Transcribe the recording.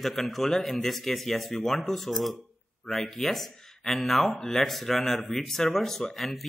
The controller, in this case, yes, we want to, so write yes. And now let's run our Vite server. So npm.